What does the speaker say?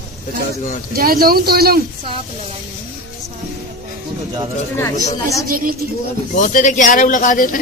50 गांठ। ज्यादा लूँ तो लूँ। बहुत है, 11 लगा देते।